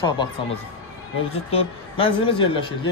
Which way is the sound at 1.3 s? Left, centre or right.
Centre.